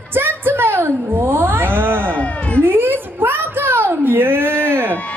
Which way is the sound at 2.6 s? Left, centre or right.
Right.